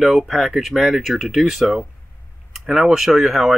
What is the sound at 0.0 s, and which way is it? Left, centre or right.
Speech, centre.